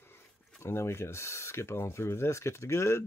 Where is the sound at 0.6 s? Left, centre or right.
Left.